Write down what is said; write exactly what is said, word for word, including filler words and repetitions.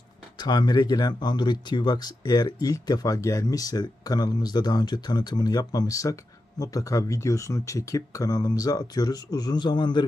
Tamire gelen Android T V Box eğer ilk defa gelmişse, kanalımızda daha önce tanıtımını yapmamışsak mutlaka videosunu çekip kanalımıza atıyoruz. Uzun zamandır